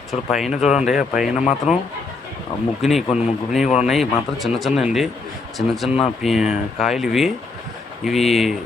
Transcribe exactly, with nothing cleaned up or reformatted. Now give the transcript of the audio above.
చూడు పైన చూడండి, పైన మాత్రం ముగ్గుని కొన్ని ముగ్గుని కూడా ఉన్నాయి. మాత్రం చిన్న చిన్న అండి, చిన్న చిన్న కాయలు ఇవి. ఇవి.